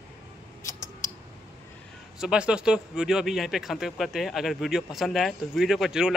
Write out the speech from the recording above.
सो बस दोस्तों, वीडियो अभी यहीं पे ख़त्म करते हैं। अगर वीडियो पसंद आए तो वीडियो को जरूर।